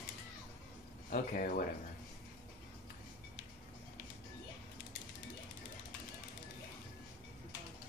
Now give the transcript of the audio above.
Okay, whatever.